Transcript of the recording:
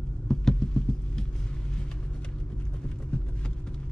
(no speech)